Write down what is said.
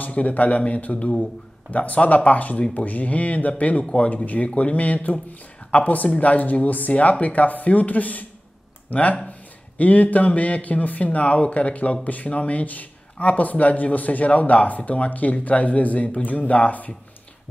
Aqui o detalhamento só da parte do imposto de renda, pelo código de recolhimento, a possibilidade de você aplicar filtros, né? E também aqui no final, eu quero aqui logo para finalmente, a possibilidade de você gerar o DARF. Então aqui ele traz o exemplo de um DARF.